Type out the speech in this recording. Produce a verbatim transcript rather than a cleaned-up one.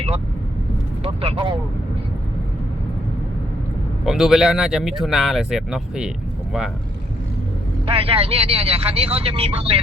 รถ รถส่วนพระองค์ ผมดูไปแล้วน่าจะมิถุนาแหละเสร็จเนาะพี่ ผมว่า ใช่ใช่เนี่ยเนี่ยเนี่ยคันนี้เขาจะมีเบอร์